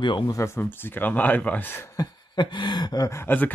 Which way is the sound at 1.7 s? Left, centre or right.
Left.